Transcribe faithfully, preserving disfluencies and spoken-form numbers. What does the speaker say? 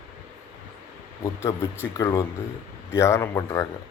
புத்த பிட்சுக்கள் வந்து தியானம் பண்றாங்க.